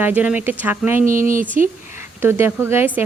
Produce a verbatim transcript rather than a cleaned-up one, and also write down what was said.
তাই জন্য আমি একটা ছাকনায় নিয়ে নিয়েছি। তো দেখো গাইস।